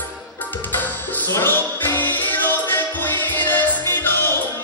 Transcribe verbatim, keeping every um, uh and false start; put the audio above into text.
Solo pido que cuides mi nombre.